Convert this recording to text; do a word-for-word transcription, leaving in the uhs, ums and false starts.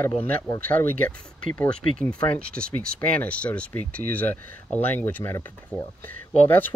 Networks? How do we get people who are speaking French to speak Spanish, so to speak, to use a, a language metaphor? Well, that's